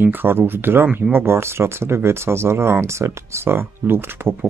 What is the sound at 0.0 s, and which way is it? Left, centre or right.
Speech, right.